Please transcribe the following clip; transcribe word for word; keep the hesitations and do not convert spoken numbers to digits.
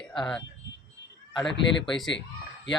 अ, अडकलेले पैसे या.